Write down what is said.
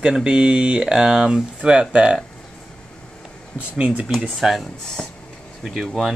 Going to be throughout that. It just means a beat of silence. So we do 1.